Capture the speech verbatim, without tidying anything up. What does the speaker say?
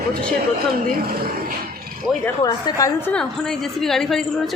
পঁচিশের প্রথম দিন। ওই দেখো রাস্তায় কাজ হচ্ছে না, ওখানে জেসিবি গাড়ি ফাড়িগুলো রয়েছে।